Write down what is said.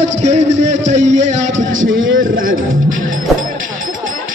गेंद में चाहिए अब 6 रन।